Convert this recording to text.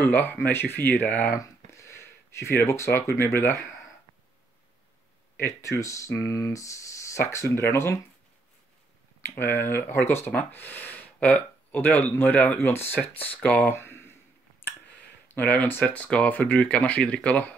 Med 24 bokser, hvor mye blir det? 1600 eller noe sånt. Har det kosta meg. Og det er jo når jeg uansett skal forbruke energidrikker, da.